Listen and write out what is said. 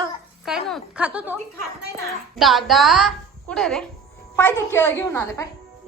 काय नव्हत खातो तो. दादा कुठे रे? पाय ते केळं घेऊन आले पाय.